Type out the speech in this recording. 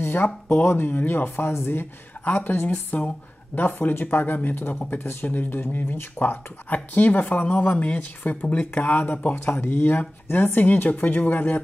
Já podem ali, ó, fazer a transmissão da folha de pagamento da competência de janeiro de 2024. Aqui vai falar novamente que foi publicada a portaria, dizendo o seguinte, ó, que foi divulgada a